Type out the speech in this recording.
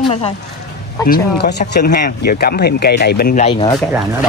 Mà thầy. Ừ, có sắc xuân ha, vừa cắm thêm cây này bên đây nữa cái là nó đẹp.